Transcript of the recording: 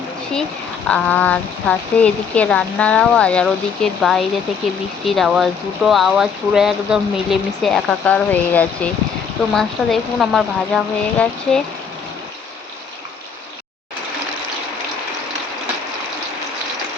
দিচ্ছি। আর সাথে এদিকে রান্নার আওয়াজ আর ওদিকে বাইরে থেকে বৃষ্টির আওয়াজ, দুটো আওয়াজ পুরো একদম মিলেমিশে একাকার হয়ে গেছে। তো মাছটা দেখুন আমার ভাজা হয়ে গেছে।